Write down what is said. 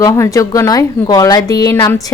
গ্রহণযোগ্য নয়, গলা দিয়ে নামছে।